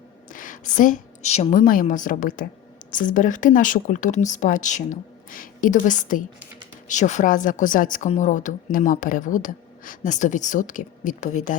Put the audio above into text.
Все, що ми маємо зробити, це зберегти нашу культурну спадщину і довести, що фраза «козацькому роду нема переводу» на 100% відповідає.